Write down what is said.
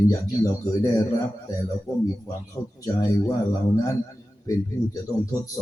อย่างที่เราเคยได้รับ แต่เราก็มีความเข้าใจว่าเรานั้นเป็นผู้จะต้องทดสอบ